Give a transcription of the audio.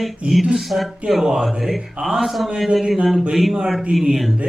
ಇದು ಸತ್ಯವಾದರೆ ಆ ಸಮಯದಲ್ಲಿ ನಾನು ಬೈ ಮಾಡ್ತೀನಿ ಅಂದರೆ.